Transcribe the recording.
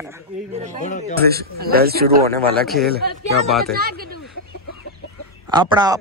Guys शुरू होने वाला खेल, क्या बात है। अपना।